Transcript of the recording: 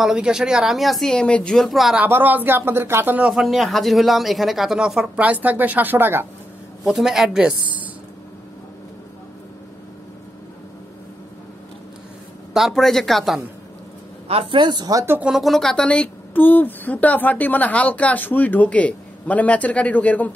মালবিকা শাড়ি, আর আমি আছি M A Jewel pro. আর আবারও আজকে আপনাদের কাতানের অফার নিয়ে হাজির হইলাম। এখানে কাতানের অফার প্রাইস থাকবে 700 টাকা। প্রথমে অ্যাড্রেস, তারপরে এই যে কাতান। আর ফ্রেন্ডস, হয়তো কোনো কোনো কাতানে একটু ফুটা ফাটি, মানে হালকা সুই ঢোকে, মানে ম্যাচের কাঠি ঢোকে, এরকম।